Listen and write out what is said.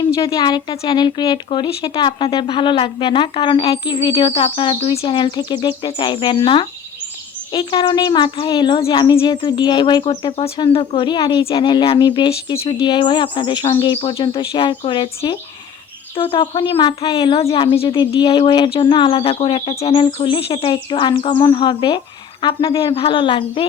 যদি আরেকটা channel create করি সেটা আপনাদের ভালো লাগবে না, কারণ একই ভিডিও তো আপনারা দুই চ্যানেল থেকে দেখতে চাইবেন না। এই কারণেই মাথায় এলো যে আমি যেহেতু ডিআইওয়াই করতে পছন্দ করি আর এই চ্যানেলে আমি বেশ কিছু ডিআইওয়াই আপনাদের সঙ্গে এই পর্যন্ত শেয়ার করেছি, তো তখনই মাথায় এলো যে আমি যদি ডিআইওয়াই এর জন্য আলাদা করে একটা চ্যানেল খুলি সেটা একটু আনকমন হবে, আপনাদের ভালো লাগবে।